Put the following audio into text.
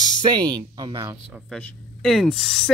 Insane amounts of fish. Insane.